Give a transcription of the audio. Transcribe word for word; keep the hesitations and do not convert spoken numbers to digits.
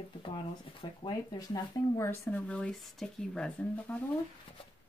Give the bottles a quick wipe. There's nothing worse than a really sticky resin bottle.